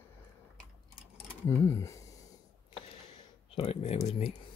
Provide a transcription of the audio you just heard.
Sorry, bear with me.